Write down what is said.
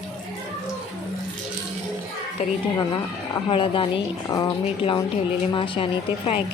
तर इथे बघा, हळद आणि मीठ लावून ठेवलेले मासे आणि ते फ्राय.